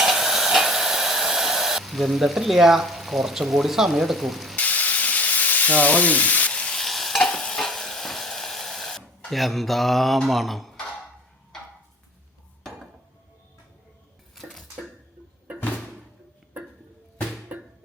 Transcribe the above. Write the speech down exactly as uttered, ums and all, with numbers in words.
വെന്തിട്ടില്ല, കുറച്ചും കൂടി സമയമെടുക്കും. ആ മതി. എന്താ മണം.